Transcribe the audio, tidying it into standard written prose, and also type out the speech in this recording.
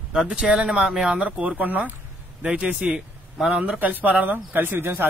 రద్దు చేయాలని మేమందరం కోరుకుంటున్నాం. దయచేసి మనం అందరూ కలిసి పోరాడదాం, కలిసి విజయం సాధిద్దాం.